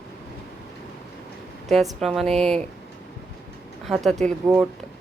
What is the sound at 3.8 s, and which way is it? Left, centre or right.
Speech, centre.